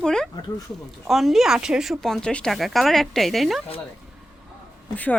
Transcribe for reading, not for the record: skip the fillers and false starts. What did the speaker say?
পরে 1850। অনলি 1850 টাকা। কালার একটাই, তাই না? কালার।